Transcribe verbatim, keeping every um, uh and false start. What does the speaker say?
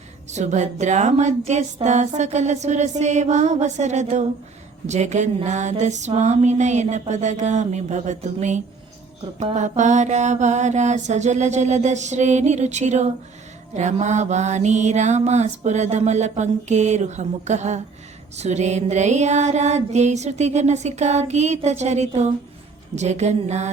సుభద్రా మధ్యస్థ సకల సురసేవావసరదో జగన్నాథ స్వామి నయన పదగామి భవతు మే. కృపాపారావారా సజల జలదశ్రేణి రుచిరో రమావాణీ రామా స్ఫురదమల పంకేరుహముఖః సురేంద్రయ్యారాధ్యై శృతిగనసికా గీతచరితో జగన్నాథ.